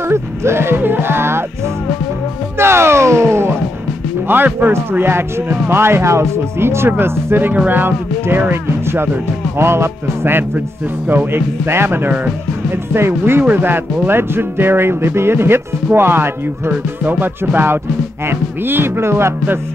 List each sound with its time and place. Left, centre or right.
0.1 s speech: right
2.6 s a sound: right
4.3 s speech: right
16.7 s speech: right